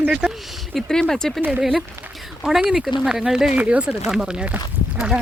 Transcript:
കണ്ടിട്ട് ഇത്രയും പച്ചപ്പിന്റെ ഇടയിൽ ഉണങ്ങി നിൽക്കുന്ന മരങ്ങളുടെ വീഡിയോസ് എടുക്കാൻ പറഞ്ഞു കേട്ടോ. അതാണ്.